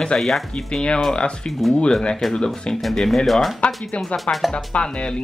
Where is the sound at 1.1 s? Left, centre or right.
Left.